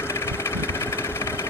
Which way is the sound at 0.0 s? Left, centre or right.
Left.